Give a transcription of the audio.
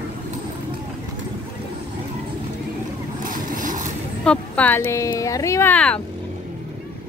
¡Ópale! ¡Arriba!